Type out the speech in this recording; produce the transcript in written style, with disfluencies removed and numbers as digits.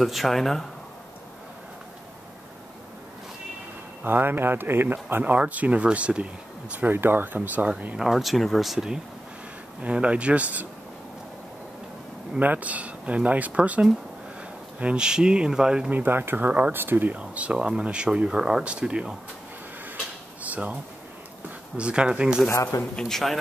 Of China. I'm at an arts university. It's very dark, I'm sorry. An arts university. And I just met a nice person, and she invited me back to her art studio. So I'm going to show you her art studio. So this is the kind of things that happen in China.